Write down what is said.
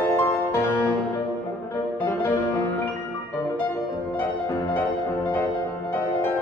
(no speech)